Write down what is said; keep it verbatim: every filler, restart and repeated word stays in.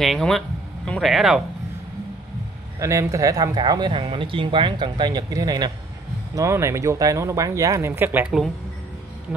Ngàn không á, không rẻ đâu. Anh em có thể tham khảo mấy thằng mà nó chuyên bán cần tay Nhật như thế này nè. Nó này mà vô tay nó nó bán giá anh em khét lẹt luôn.